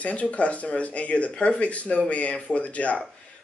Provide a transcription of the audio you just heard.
Potential customers, and you're the perfect snowman for the job.